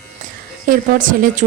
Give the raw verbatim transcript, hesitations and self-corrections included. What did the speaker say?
এরপর ছেলে।